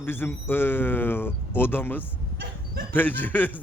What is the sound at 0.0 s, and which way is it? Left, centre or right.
A man's voice, centre.